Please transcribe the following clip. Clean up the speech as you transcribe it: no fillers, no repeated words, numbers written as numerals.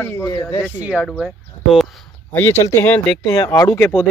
देसी आड़ू है। तो आइए चलते हैं, देखते हैं आड़ू के पौधे।